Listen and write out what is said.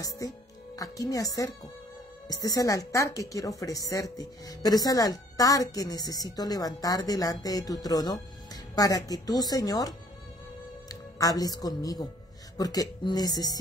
Aquí me acerco. Este es el altar que quiero ofrecerte, pero es el altar que necesito levantar delante de tu trono para que tú, Señor, hables conmigo, porque necesito.